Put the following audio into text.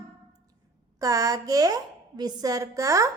ಕಾಗೆ ವಿಸರ್ಗ.